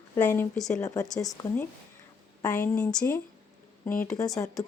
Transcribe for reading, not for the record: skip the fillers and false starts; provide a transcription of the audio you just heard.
Lining piece ఇలా పరిచేసుకొని పైన నుంచి నీట్గా సర్దు.